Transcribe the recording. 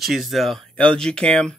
Which is the LG Cam.